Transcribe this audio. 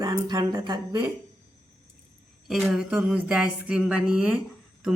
প্রাণ ঠান্ডা থাকবে। এইভাবে তরমুজ দিয়ে আইসক্রিম বানিয়ে।